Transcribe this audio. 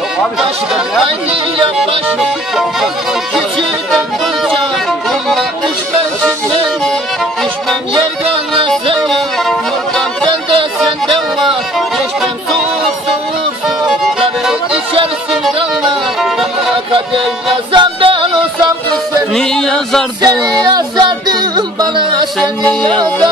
Taşlar haydi yavaş, küçüğden fırça, bunlar düşmem çimeni, düşmem yerden seni, buradan ben de senden var, geçmem soğuk soğuk suları içersin kanla, bana kadeh yazan ben olsam seni yazardım, seni yazardım bana, seni yazardım.